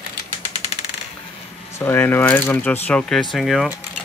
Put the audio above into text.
So anyways, I'm just showcasing you.